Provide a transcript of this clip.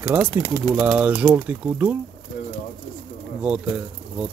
Красный кудул, а желтый кудул? Вот.